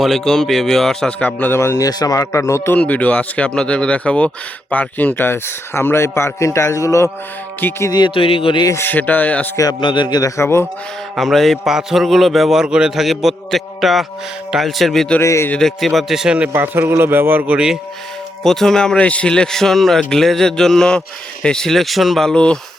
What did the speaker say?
আলাইকুম প্রিয় ভিউয়ার্স, আজকে আপনাদের মাঝে নিয়ে আসলাম আর একটা নতুন ভিডিও। আজকে আপনাদেরকে দেখাবো পার্কিং টাইলস। আমরা এই পার্কিং টাইলসগুলো কি কি দিয়ে তৈরি করি সেটা আজকে আপনাদেরকে দেখাবো। আমরা এই পাথরগুলো ব্যবহার করে থাকি প্রত্যেকটা টাইলসের ভিতরে, এই যে দেখতে পাচ্ছেন এই পাথরগুলো ব্যবহার করি। প্রথমে আমরা এই সিলেকশন গ্লেজের জন্য এই সিলেকশন বালু।